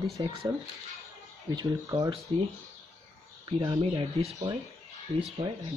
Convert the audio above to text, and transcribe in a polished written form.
The section which will cut the pyramid at this point, this point and